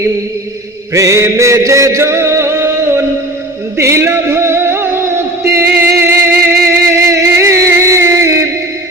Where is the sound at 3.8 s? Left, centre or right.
Right.